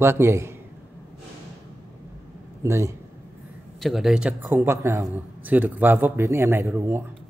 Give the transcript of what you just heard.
Bác nhỉ? Đây, chắc ở đây chắc không bác nào chưa được va vấp đến em này đâu đúng không ạ?